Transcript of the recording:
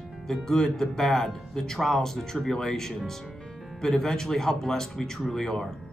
The good, the bad, the trials, the tribulations, but eventually how blessed we truly are.